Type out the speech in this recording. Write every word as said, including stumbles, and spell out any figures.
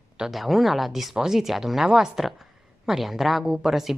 Totdeauna la dispoziția dumneavoastră. Marian Dragu părăsi.